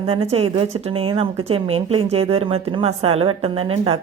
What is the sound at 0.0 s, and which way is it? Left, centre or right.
Speech, right.